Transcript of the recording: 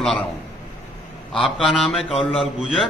बुला रहा हूं। आपका नाम है कालूलाल गुर्जर।